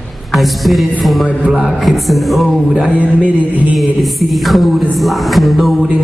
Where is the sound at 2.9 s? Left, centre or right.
Left.